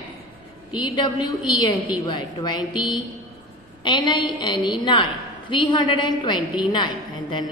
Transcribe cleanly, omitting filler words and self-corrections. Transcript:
TWENTY 20, NINE 9, 329, and then.